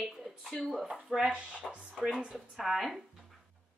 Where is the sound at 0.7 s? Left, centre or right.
Centre.